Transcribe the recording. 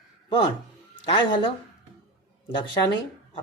पण काय झालं? दक्षाने.